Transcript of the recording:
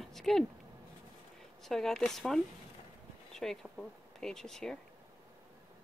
It's good. So I got this one. Show you a couple of pages here.